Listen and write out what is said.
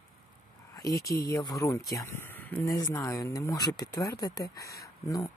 які є в ґрунті. Не знаю, не можу підтвердити, але.